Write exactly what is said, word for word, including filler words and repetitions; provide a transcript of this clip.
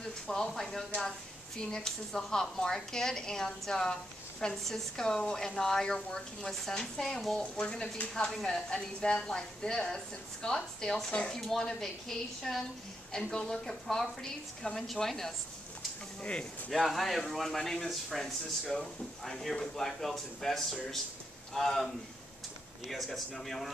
The twelve, I know that Phoenix is a hot market, and uh, Francisco and I are working with Sensei, and we'll, we're gonna be having a, an event like this in Scottsdale. So if you want a vacation and go look at properties, come and join us. Hey. Yeah, hi everyone. My name is Francisco. I'm here with Black Belt Investors. Um, you guys got to know me. I want to